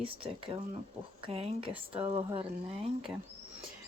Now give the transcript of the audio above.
Тісто, яке воно пухкеньке, стало гарненьке.